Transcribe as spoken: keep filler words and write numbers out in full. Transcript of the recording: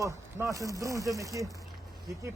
Нашим друзям, які, які